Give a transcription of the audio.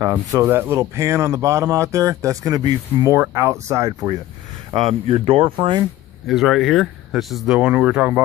So that little pan on the bottom out there, that's going to be more outside for you. Your door frame is right here. This is the one we were talking about.